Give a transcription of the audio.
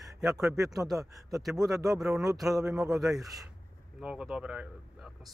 Jako je bitno da ti bude dobro unutra da bi mogao da igraš. Mnogo dobra atmosfera.